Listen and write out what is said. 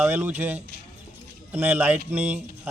આવેલું છે અને લાઇટની.